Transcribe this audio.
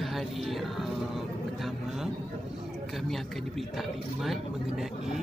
Hari pertama, kami akan diberi taklimat mengenai